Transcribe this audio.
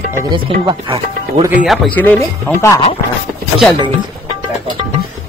Egg rice खाएंगे बा। हाँ, रोड कहीं यार, पैसे नहीं। हम का? हाँ, चल।